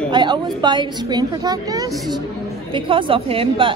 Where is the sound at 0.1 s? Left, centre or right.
Centre.